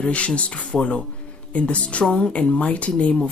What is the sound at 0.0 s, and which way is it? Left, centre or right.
Speech, left.